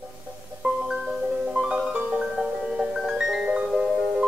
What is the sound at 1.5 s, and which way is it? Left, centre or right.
Music, centre.